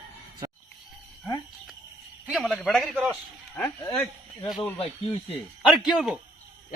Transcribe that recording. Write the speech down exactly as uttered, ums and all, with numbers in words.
হ্যাঁ, তুই আমার লাগে বেড়াগিরি করস? হ্যাঁ। এই রেজাউল ভাই, কি হইছে? আরে কি হইব?